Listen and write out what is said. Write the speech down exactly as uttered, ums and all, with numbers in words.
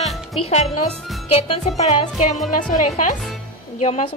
Fijarnos qué tan separadas queremos las orejas. Yo más o